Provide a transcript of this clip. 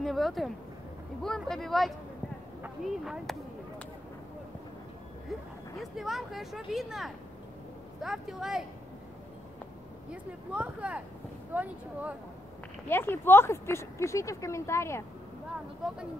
В этом и будем пробивать пенальти. Если вам хорошо видно, ставьте лайк. Если плохо, то ничего. Если плохо, пишите в комментариях. Да, но только не.